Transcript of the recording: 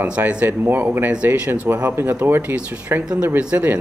Sonexay said more organizations were helping authorities to strengthen the resilience